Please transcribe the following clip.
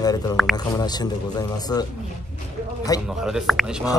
レトロの中村俊でございます。はい、の原です。お願いします。